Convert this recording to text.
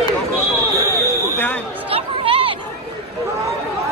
Behind. Stop her head.